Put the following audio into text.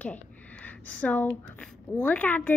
Okay, so look at this.